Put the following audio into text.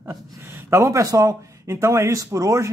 Tá bom, pessoal? Então é isso por hoje.